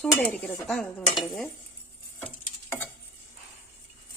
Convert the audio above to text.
சூடு ஏறிக்கிறதுக்கு தான் இது பண்ணுறது.